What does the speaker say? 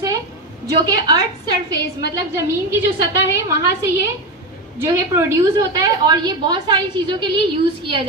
है जो कि अर्थ सरफेस मतलब ज़मीन की जो सतह है वहाँ से ये जो है प्रोड्यूस होता है और ये बहुत सारी चीज़ों के लिए यूज़ किया जाता है।